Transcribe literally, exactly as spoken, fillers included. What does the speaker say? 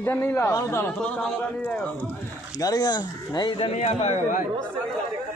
इधर नहीं लाओ, गाड़ी नहीं, इधर नहीं आ पाएगा भाई।